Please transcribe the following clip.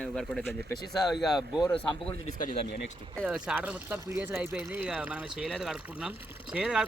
Work out అవుతుంది అని చెప్పేసి. సో ఇక బోర్ సంపు గురించి డిస్కస్ చేద్దాం ఇక నెక్స్ట్. షార్టర్ మొత్తం పీడిఎస్ అయిపోయింది. ఇక మనం చేయలేదు కడుక్కుంటున్నాం. చేయలేదు.